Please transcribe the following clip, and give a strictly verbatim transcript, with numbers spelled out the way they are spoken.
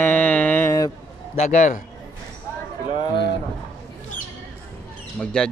Eh, Dagar. Hmm. Magja.